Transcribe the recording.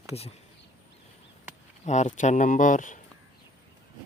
আর 4 নম্বর।